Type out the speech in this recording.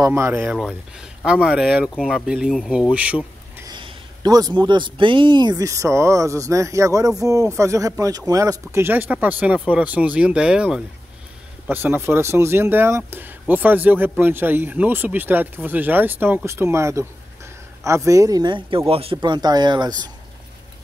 Amarelo, olha. Amarelo com labelinho roxo. Duas mudas bem viçosas, né? E agora eu vou fazer o replante com elas, porque já está passando a floraçãozinha dela, olha. Passando a floraçãozinha dela. Vou fazer o replante aí no substrato que vocês já estão acostumados a verem, né? Que eu gosto de plantar elas.